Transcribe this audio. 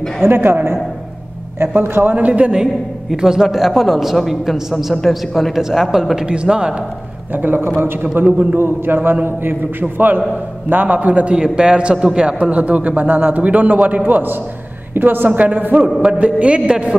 એને કારણે, એપલ ખાવાને લીધે નહીં. It was not apple also. We can sometimes call it as apple, but it is not. આગળ લખવામાં આવ્યું છે કે ભલું ભૂંડું જાણવાનું એ વૃક્ષનું ફળ. નામ આપ્યું નથી, એ પેર્સ હતું કે એપલ હતું કે બનાના હતું. We don't know what it was. It was some kind of fruit, but they ate that.